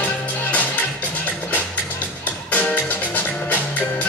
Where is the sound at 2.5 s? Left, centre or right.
Centre.